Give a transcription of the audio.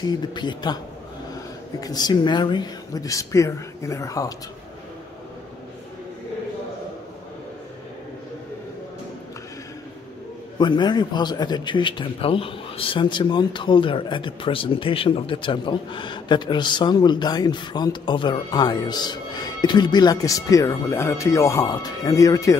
See the Pietà. You can see Mary with the spear in her heart. When Mary was at the Jewish temple, Saint Simon told her at the presentation of the temple that her son will die in front of her eyes. It will be like a spear will enter to your heart. And here it is.